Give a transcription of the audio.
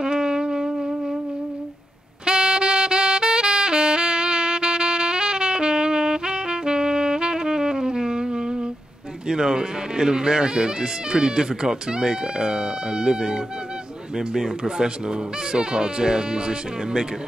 You know, in America, it's pretty difficult to make a living in being a professional so-called jazz musician and make it.